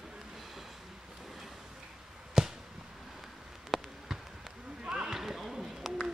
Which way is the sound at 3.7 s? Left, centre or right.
Centre.